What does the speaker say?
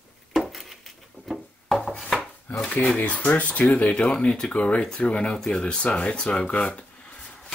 Okay, these first two, they don't need to go right through and out the other side, so I've got